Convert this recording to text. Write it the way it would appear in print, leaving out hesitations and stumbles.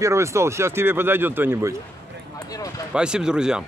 Первый стол. Сейчас к тебе подойдет кто-нибудь. Спасибо, друзья.